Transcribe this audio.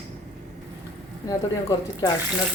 ഇതിനകത്തോട്ട് ഞാൻ കുറച്ച് കാഷ്നട്ട്.